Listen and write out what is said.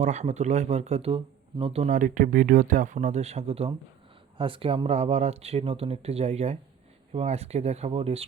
রহমতুল্লাহ বরকাতু। নতুন আরেকটি ভিডিওতে আপনাদের স্বাগতম। আজকে আমরা আবার আসছি নতুন একটি জায়গায় এবং আজকে দেখাবো।